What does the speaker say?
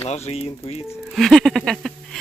Вона ж її інтуїція.